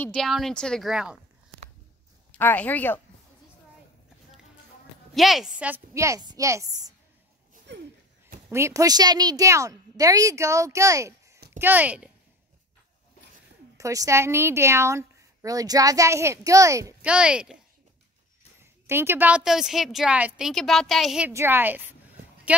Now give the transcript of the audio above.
Down into the ground. All right, here we go. Yes, that's, yes, yes. Push that knee down. There you go. Good, good. Push that knee down. Really drive that hip. Good, good. Think about those hip drive. Think about that hip drive.